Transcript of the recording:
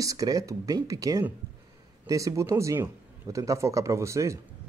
Discreto, bem pequeno, tem esse botãozinho. Vou tentar focar para vocês.